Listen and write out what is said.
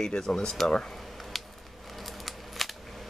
Is on this feller.